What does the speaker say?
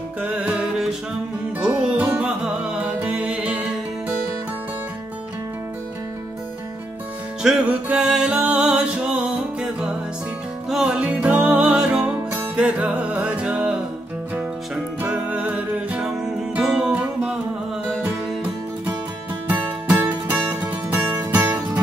Shankar Shambhu Mahadev. Shiv कैलाशों के वासी, धौलीधारों के राजा, शंकर शंभू महादेव।